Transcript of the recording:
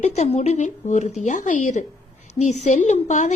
எடுத்த முடிவில் உறுதியாக இரு. நீ செல்லும் பாதை.